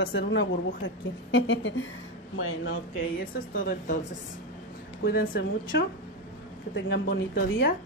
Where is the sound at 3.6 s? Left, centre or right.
Left.